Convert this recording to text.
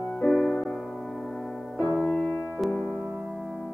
(no speech)